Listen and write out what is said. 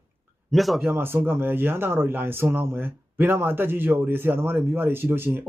မြတ်စွာဘုရားမှာဆွမ်းကပ်မယ်ရဟန်းသံဃာတော်တွေလာရင်ဆွမ်းလောင်းမယ်ဘေးနားမှာအသက်ကြီးရွယ်အိုတွေဆရာသမားတွေမိဘတွေရှိလို့ရှိရင်။